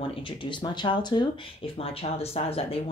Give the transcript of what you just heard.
Want to introduce my child to. If my child decides that they want